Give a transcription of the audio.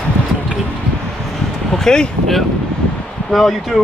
Okay. Okay? Yeah. Now you do.